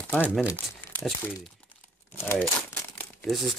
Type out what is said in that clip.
5 minutes. That's crazy. Alright. This is